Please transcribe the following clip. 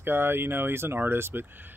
guy, you know, he's an artist, but